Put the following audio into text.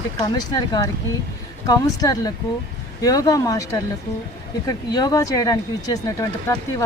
commissioner గారికి, కౌన్సిలర్లకు, యోగా మాస్టర్లకు, ఇక్కడ యోగా చేయడానికి విచ్చేసినటువంటి ప్రతి